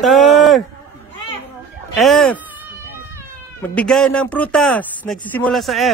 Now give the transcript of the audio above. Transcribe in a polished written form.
Letter F. Magbigay ng prutas. Nagsisimula sa F.